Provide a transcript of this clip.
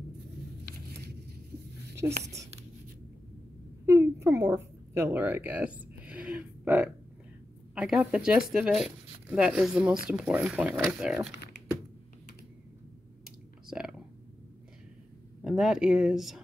Just for more filler, I guess. But I got the gist of it. That is the most important point right there. So, and that is